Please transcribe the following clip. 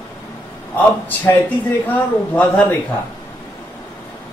अब क्षैतिज रेखा और ऊर्ध्वाधर रेखा।